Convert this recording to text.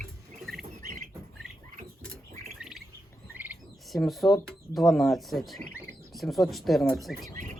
712, 714.